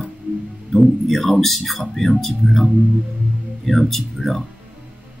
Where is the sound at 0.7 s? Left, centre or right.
Centre.